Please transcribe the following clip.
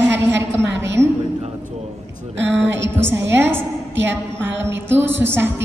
Hari-hari kemarin, ibu saya tiap malam itu susah.